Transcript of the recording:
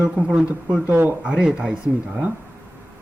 Component 폴더 아래에 다 있습니다.